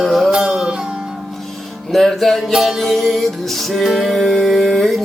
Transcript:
Nereden gelirsin?